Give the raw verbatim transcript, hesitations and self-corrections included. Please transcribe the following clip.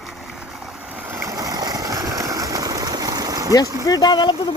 ಎಷ್ಟು ಫೀಟ್ ಅದಲ್ಲ?